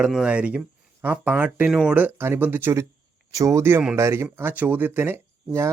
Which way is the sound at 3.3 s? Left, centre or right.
Right.